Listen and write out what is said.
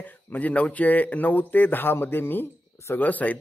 म्हणजे 9 ते 10मध्ये मी सगळं साहित्य.